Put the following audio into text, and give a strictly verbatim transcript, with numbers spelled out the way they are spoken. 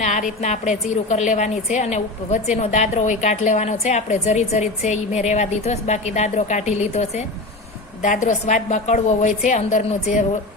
આ રીતના આપણે ચીરું કરી લેવાની છે અને વચ્ચેનો દાદરો હોય કાઢ લેવાનો છે. આપણે જરી જરી છે એ મેં રહેવા દીધો, બાકી દાદરો કાઢી લીધો છે. દાદરો સ્વાદમાં કડવો હોય છે, અંદરનું જે.